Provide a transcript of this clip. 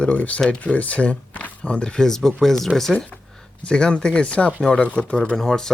Website রয়েছে, আমাদের Facebook page রয়েছে, যেখান থেকে ইচ্ছা আপনি অর্ডার করতে পারবেন। হোয়াটসঅ্যাপ।